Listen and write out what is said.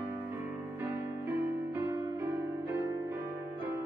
(no speech)